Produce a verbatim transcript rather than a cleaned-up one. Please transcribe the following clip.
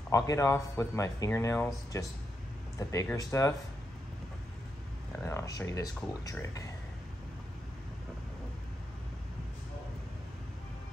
I'll get off with my fingernails, just the bigger stuff, and then I'll show you this cool trick.